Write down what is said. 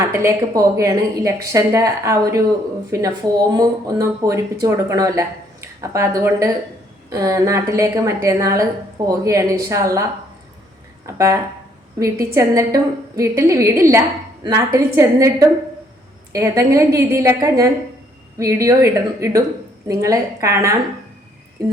നാട്ടിലേക്ക് പോവുകയാണ്. ഇലക്ഷന്റെ ആ ഒരു പിന്നെ ഫോം ഒന്ന് പൂരിപ്പിച്ച് കൊടുക്കണമല്ലോ. അപ്പം അതുകൊണ്ട് നാട്ടിലേക്ക് മറ്റന്നാൾ പോവുകയാണ് ഇൻഷാ അള്ളാ. അപ്പം വീട്ടിൽ ചെന്നിട്ടും, വീട്ടിൽ വീടില്ല, നാട്ടിൽ ചെന്നിട്ടും ഏതെങ്കിലും രീതിയിലൊക്കെ ഞാൻ വീഡിയോ ഇടും, നിങ്ങൾ കാണാൻ.